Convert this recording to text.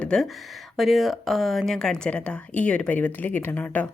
ഇത് ഒരു ഞാൻ കാണിച്ചു തരാം. ഈ ഒരു പരുവത്തിൽ കിട്ടണം കേട്ടോ.